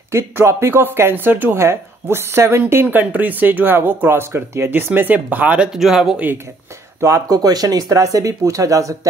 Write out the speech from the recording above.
कि tropic of cancer जो है वो 17 कंट्रीज से जो है वो क्रॉस करती है, जिसमें से भारत जो है वो एक है। तो आपको क्वेश्चन इस तरह से भी पूछा जा सकता।